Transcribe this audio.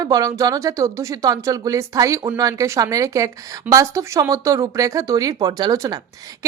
বরং জনজাতি অধ্যুষিত অঞ্চলগুলির স্থায়ী উন্নয়নকে সামনে রেখে এক বাস্তবসম্মত রূপরেখা তৈরির পর্যালোচনা।